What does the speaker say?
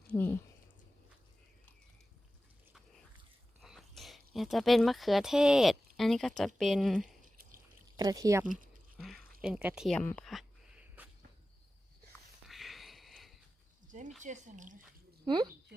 นี่ เนี่ยจะเป็นมะเขือเทศ อันนี้ก็จะเป็น กระเทียม เป็นกระเทียมค่ะ หืม?